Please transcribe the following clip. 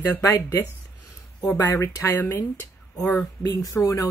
Either by death or by retirement or being thrown out.